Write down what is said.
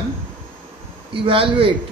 Evaluate.